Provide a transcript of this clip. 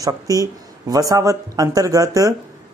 શક્તિ વસાવત અંતર્ગત.